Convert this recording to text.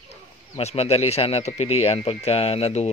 Mas madali sana to pilian pagka nadurog.